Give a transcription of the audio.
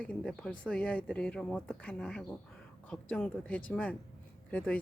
인데 벌써 이 아이들이 이러면 어떡하나 하고 걱정도 되지만 그래도.